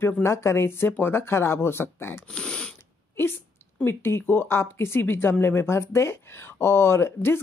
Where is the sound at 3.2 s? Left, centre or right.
Left.